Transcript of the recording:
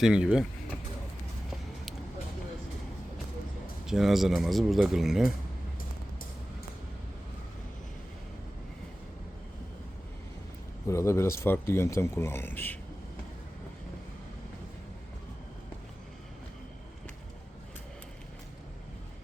Dediğim gibi cenaze namazı burada kılınıyor. Burada biraz farklı yöntem kullanılmış.